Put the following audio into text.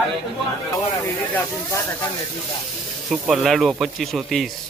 Super લાડવો 2530.